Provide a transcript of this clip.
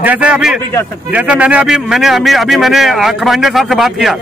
जैसे मैंने अभी कमांडर साहब से बात किया।